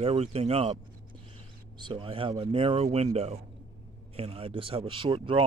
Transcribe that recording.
Everything up so I have a narrow window and I just have a short draw.